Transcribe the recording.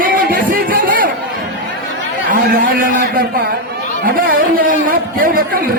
ನಿಮ್ಮ ಡಿಸಿಷನ್. ಯಾರು ಏನಾಗ್ತಾರಪ್ಪ? ಅದ ಅವ್ರನ್ನ ಒಂದ್ ಮಾತು ಕೇಳ್ಬೇಕಲ್ರಿ.